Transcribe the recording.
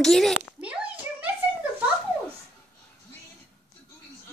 Get it. Millie, you're missing the bubbles.